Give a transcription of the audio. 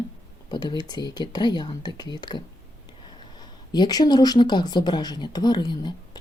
Подивіться, які троянди, квітки. Якщо на рушниках зображені тварини,